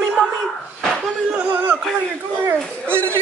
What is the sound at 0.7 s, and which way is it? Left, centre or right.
Speech, centre.